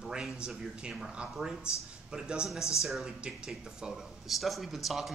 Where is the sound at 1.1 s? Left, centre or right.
Centre.